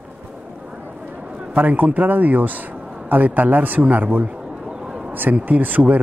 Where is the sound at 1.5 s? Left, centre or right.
Right.